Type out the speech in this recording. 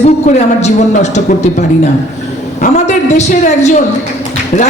Facebook করে আমার জীবন নষ্ট করতে পারি না। আমাদের দেশের একজন।